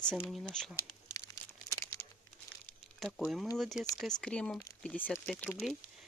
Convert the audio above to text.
Цену не нашла. Такое мыло детское с кремом 55 рублей.